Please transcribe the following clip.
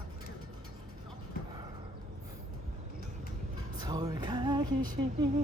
서울 가기 싫.